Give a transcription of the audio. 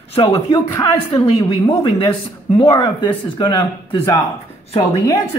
So if you're constantly removing this, more of this is going to dissolve. So the answer